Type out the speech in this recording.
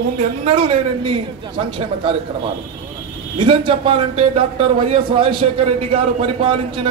ముందు ఎన్నడూ లేనన్ని సంక్షేమ కార్యక్రమాలు. నిజం చెప్పాలంటే డాక్టర్ వైఎస్ రాజశేఖర రెడ్డి గారు పరిపాలించిన